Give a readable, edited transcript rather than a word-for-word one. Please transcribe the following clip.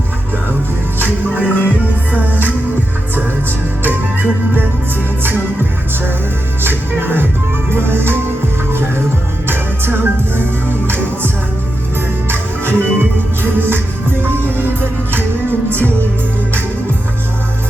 เรายังอยู่ในฝัน เธอจะเป็นคนนั้นที่ทำให้ใจฉันหวั่นไหว แค่มองตาเท่านั้นก็ทำให้คืนคืนนี้เป็นคืนที่ดี